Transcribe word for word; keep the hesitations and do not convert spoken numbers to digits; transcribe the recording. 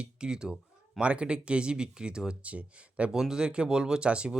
বিক্রিত মার্কেটে কেজি বিক্রিত হচ্ছে। তাই বন্ধুদেরকে বলবো, চাষি।